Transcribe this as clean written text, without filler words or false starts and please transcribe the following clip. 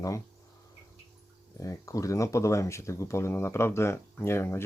Kurde, no podobają mi się te Gupole, no naprawdę, nie wiem, no.